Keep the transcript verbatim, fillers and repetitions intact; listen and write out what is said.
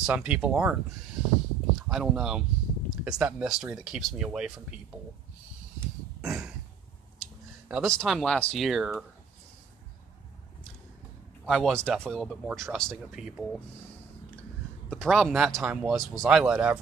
Some people aren't. I don't know. It's that mystery that keeps me away from people. Now, this time last year, I was definitely a little bit more trusting of people. The problem that time was, was I let